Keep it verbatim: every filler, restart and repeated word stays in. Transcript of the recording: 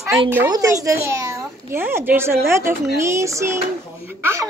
I noticed that, yeah, there's a lot of missing. I have